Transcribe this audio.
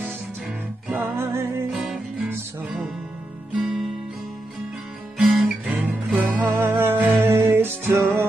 My soul in Christ.